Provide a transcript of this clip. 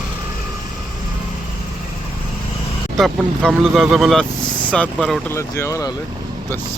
आता आपण थांबलो तर आता मला 7-12 हॉटेलला जेवायला आलोय. तर.